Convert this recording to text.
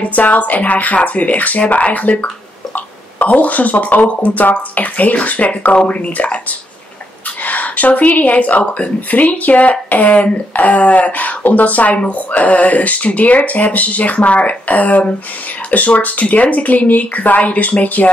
Betaalt en hij gaat weer weg. Ze hebben eigenlijk hoogstens wat oogcontact. Echt hele gesprekken komen er niet uit. Sophie die heeft ook een vriendje en omdat zij nog studeert, hebben ze zeg maar een soort studentenkliniek waar je dus met je